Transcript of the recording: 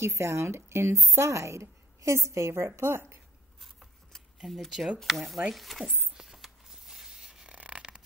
He found inside his favorite book. And the joke went like this.